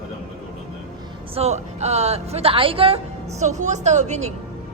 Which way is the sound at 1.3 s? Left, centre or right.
Right.